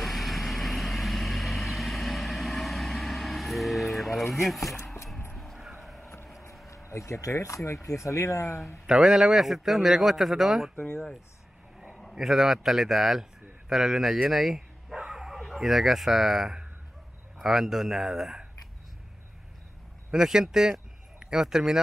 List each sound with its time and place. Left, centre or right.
0.0 s vehicle: centre
5.3 s a sound: centre
6.7 s speech: left
8.8 s a man's voice: centre
12.2 s speech: centre
14.3 s bow-wow: centre
17.4 s speech: centre
20.1 s speech: centre